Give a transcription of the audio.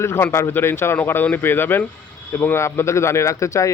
ঘন্টার ভিতরে ইনশাল্লাহ নৌকাটা উনি পেয়ে যাবেন। এবং আপনাদেরকে জানিয়ে রাখতে চাই।